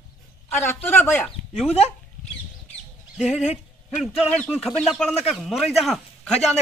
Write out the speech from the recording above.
આ રસ્તો ના ભયા. એવું છે? લે હેડ હેડ હેડ, ઉતાર હેડ, કોઈ ખબર ના પડે ને કાંઈક મરાઈ જા ખજાને.